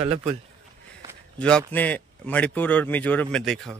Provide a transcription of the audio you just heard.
वाला पुल जो आपने मणिपुर और मिजोरम में देखा हो।